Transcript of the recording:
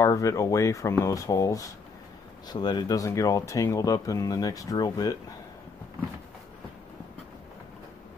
Carve it away from those holes so that it doesn't get all tangled up in the next drill bit.